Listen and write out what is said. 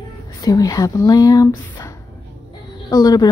See, we have lamps, a little bit